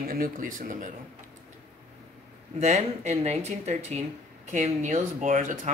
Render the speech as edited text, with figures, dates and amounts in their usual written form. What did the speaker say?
A nucleus in the middle. Then, in 1913, came Niels Bohr's atomic